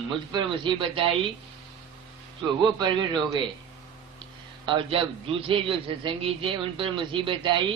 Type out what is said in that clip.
मुझ पर मुसीबत आई तो वो प्रकट हो गए, और जब दूसरे जो सत्संगी थे उन पर मुसीबत आई।